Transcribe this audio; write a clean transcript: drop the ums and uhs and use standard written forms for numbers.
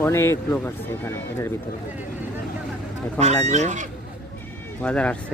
অনেক লোক আসছে এখানে, এটার ভিতরে এখন লাগবে বাজার আসছে।